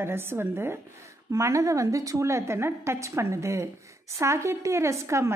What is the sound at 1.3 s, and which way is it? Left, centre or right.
A woman's voice, right.